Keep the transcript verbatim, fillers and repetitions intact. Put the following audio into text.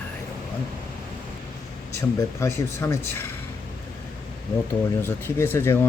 이런 천백팔십삼 회차 로또 훈련소 티비에서 제공하는.